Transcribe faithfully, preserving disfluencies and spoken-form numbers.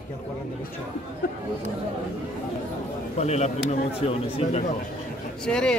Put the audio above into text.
Al quaranta per cento. Qual è la prima emozione, Sindaco? Sereno.